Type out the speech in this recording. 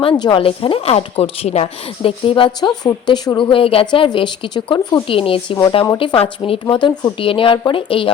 জল এখানে অ্যাড করছি না। দেখতেই পাচ্ছ ফুটতে শুরু হয়ে গেছে আর বেশ কিছুক্ষণ ফুটিয়ে নিয়েছি, মোটামুটি 5 মিনিট মতন ফুটিয়ে নেওয়ার পরে এই